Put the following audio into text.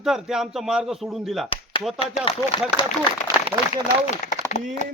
तर ते आमचा मार्ग सोडून दिला. स्वतःच्या स्वखर्चातून पैसे लावून 3.